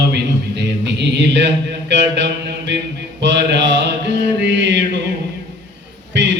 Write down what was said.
നീല കടമ്പിൻ പരാഗരേണു.